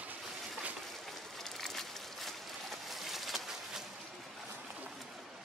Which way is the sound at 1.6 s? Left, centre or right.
Centre.